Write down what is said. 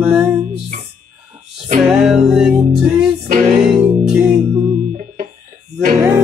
Spell it is breaking.